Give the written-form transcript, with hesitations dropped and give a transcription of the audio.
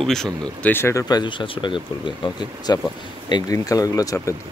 খুবই সুন্দর। তো এই শাড়িটার প্রাইস 700 টাকা পড়বে। ওকে, চাপা, এই গ্রিন কালারগুলো চাপে।